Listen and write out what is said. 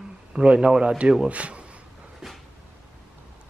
Really know what I'd do with.